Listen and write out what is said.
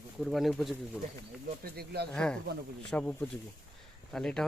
কুরবানি উপযোগী গরু। দেখেন, এই লটে যেগুলো আছে সব কুরবানি উপযোগী। সব উপযোগী। তাহলে এটা।